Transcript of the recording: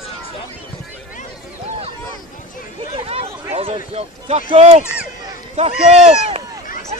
Well done, Tackle! Tackle!